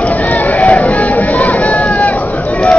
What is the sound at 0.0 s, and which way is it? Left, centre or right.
Run, left.